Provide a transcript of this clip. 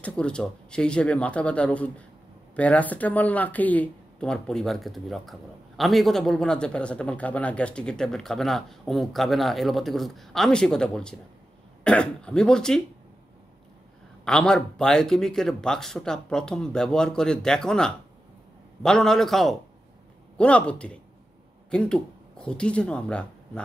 করেছ, সেই হিসেবে মাথা ব্যথার ওষুধ প্যারাসিটামল না খেয়ে তোমার পরিবারকে তুমি রক্ষা করো। আমি এই কথা বলবো না যে প্যারাসিটামল খাবে না, গ্যাস্ট্রিকের ট্যাবলেট খাবে না, অমুক খাবে না, এলোপ্যাথিক ওষুধ, আমি সে কথা বলছি না। আমি বলছি আমার বায়োকেমিকের বাক্সটা প্রথম ব্যবহার করে দেখো না, ভালো না হলে খাও, কোনো আপত্তি নেই, কিন্তু ক্ষতি যেন আমরা না।